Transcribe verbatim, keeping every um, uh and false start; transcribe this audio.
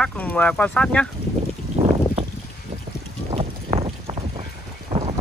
Bác cùng quan sát nhé.